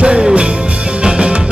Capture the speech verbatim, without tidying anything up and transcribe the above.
Hey.